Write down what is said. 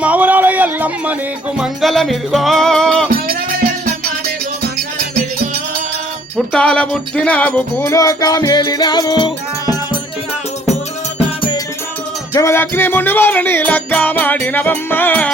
మావురాల ఎల్లమ్మ నీకు మంగళమిదిగో. పుట్టాల పుట్టినావు భూలోకమేలినావు, జమదగ్ని ముండి వారిని లగ్గా మాడినవమ్మ.